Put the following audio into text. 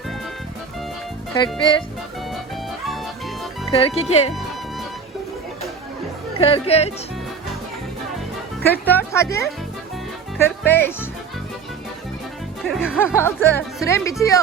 41, 42, 43, 44, hadi. 45, 46. Süren bitiyor.